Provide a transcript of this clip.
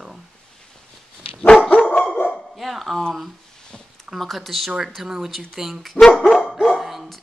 Yeah, I'm gonna cut this short. Tell me what you think. And